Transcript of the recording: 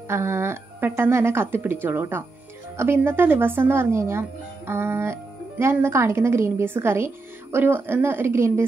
പെട്ടെന്ന് തന്നെ കത്തിപ്പിടിച്ചോളൂ കേട്ടോ. അപ്പോൾ ഇന്നത്തെ ദിവസം എന്ന് പറഞ്ഞു കഴിഞ്ഞാൽ ഞാൻ ഇന്ന് കാണിക്കുന്ന ഗ്രീൻ പീസ് കറി ഇന്ന് ഒരു ഗ്രീൻ പീസ്.